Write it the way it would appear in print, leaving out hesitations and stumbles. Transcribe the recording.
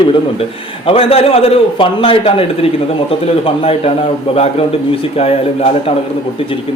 വിടുന്നുണ്ട്. അപ്പോൾ എന്തായാലും അതൊരു ഫണ്ണായിട്ടാണ് എടുത്തിരിക്കുന്നത്. മൊത്തത്തിലൊരു ഫണ്ണായിട്ടാണ്. ബാക്ക്ഗ്രൗണ്ട് മ്യൂസിക് ആയാലും ലാലേട്ടൻ അവിടെ കിടന്ന് പൊട്ടിച്ചിരിക്കുന്നു.